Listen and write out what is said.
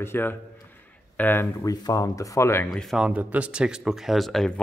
Here, and we found the following. We found that this textbook has a